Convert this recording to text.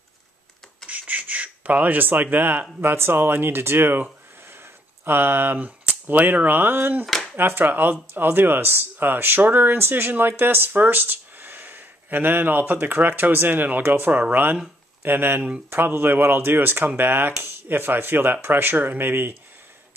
Probably just like that. That's all I need to do. Later on, after I'll do a shorter incision like this first, and then I'll put the correct hose in and I'll go for a run. And then probably what I'll do is come back if I feel that pressure and maybe